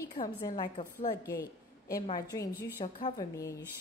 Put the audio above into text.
Comes in like a floodgate in my dreams. You shall cover me and you